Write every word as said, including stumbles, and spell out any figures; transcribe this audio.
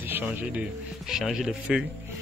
Changer de, changer les feuilles.